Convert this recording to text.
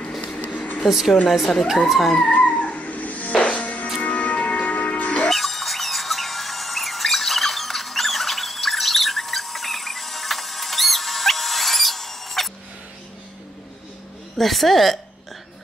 This girl knows how to kill time. That's it.